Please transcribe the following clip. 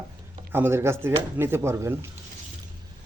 আমাদের কাছ থেকে নিতে পারবেন।